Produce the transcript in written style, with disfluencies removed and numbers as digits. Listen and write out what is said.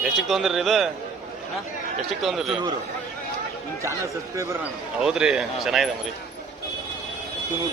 ಎಷ್ಟಕ್ಕೆ ತೊಗೊಂದಿರಿ ಇದು? ಎಷ್ಟಕ್ಕೆ ತೊಗೊಂದಿರಿ? ನಿಮ್ಮ ಚಾನಲ್ ಸಬ್ಸ್ಕ್ರೈಬರ್ ನಾನು. ಹೌದ್ರಿ, ಚೆನ್ನಾಗಿದೆ ಮರಿ.